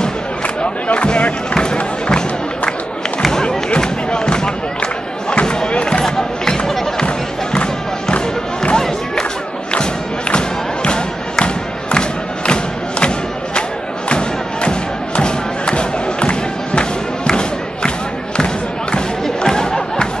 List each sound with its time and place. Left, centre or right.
0.9 s music: left
3.8 s a sound: left
5.3 s a sound: left
6.0 s music: centre
7.5 s crowd: left
8.7 s music: centre
10.3 s thump: left
13.6 s thump: left
17.3 s a sound: left
19.2 s chatter: left